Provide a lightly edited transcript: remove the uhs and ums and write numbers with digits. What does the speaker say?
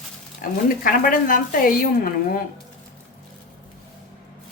ముందు కనబడిందంతా వేయం మనము.